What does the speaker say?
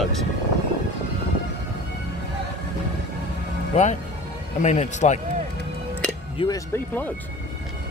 Right? I mean, it's like USB plugs.